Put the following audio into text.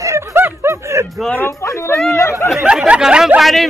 गरम पानी वाला मिला। गरम पानी।